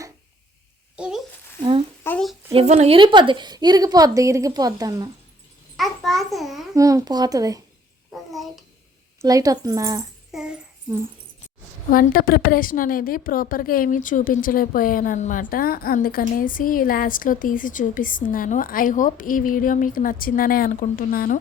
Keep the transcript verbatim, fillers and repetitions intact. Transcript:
ఇది అది ఇవ్వను, ఇరిగిపోద్ది, ఇరిగిపోద్ది, ఇరిగిపోద్ది అన్న. అది పోతుందా? పోతుంది. లైట్. లైట్ వస్తుందా? ఉమ్. వంట ప్రిపరేషన్ అనేది ప్రాపర్గా ఏమీ చూపించలేకపోయాను అనమాట. అందుకనేసి లాస్ట్లో తీసి చూపిస్తున్నాను. I hope ఈ వీడియో మీకు నచ్చిందనే అనుకుంటున్నాను.